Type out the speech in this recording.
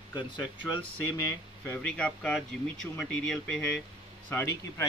Conceptual same है। Fabric आपका Jimmy Choo material पे है। साड़ी की प्राइस।